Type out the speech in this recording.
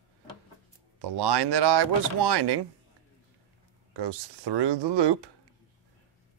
The line that I was winding goes through the loop.